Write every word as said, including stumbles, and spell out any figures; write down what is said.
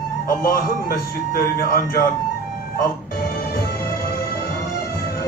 Allah'ın mescitlerini ancak.